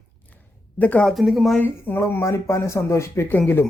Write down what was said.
ഇതൊക്കെ ആത്യന്തികമായി നിങ്ങളെ ഉമ്മാനിപ്പാനെ സന്തോഷിപ്പിക്കെങ്കിലും.